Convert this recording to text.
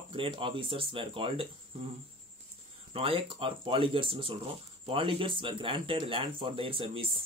Grade officers were called Nayak or பாலிகர்ஸ்னு சொல்கிறோம். Polygars were granted land for their service.